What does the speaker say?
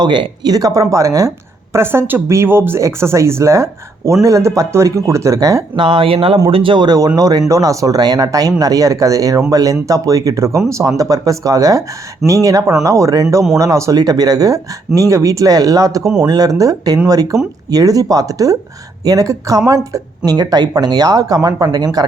Okay, இதுக்கப்புறம் பாருங்கள், present பிவோப்ஸ் எக்ஸசைஸில் 1லேருந்து 10 வரைக்கும் கொடுத்துருக்கேன். நான் என்னால் முடிஞ்ச ஒரு ஒன்றோ ரெண்டோ நான் சொல்கிறேன். ஏன்னா டைம் நிறைய இருக்காது, ரொம்ப லென்த்தாக போய்கிட்டு இருக்கும். ஸோ அந்த பர்பஸ்க்காக நீங்கள் என்ன பண்ணணும்னா, ஒரு ரெண்டோ மூணோ நான் சொல்லிட்ட பிறகு நீங்கள் வீட்டில் எல்லாத்துக்கும் 1லேருந்து 10 வரைக்கும் எழுதி பார்த்துட்டு எனக்கு கமெண்ட் நீங்கள் டைப் பண்ணுங்கள். யார் கமெண்ட் பண்ணுறீங்கன்னு.